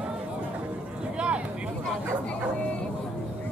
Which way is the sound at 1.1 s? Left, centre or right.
Right.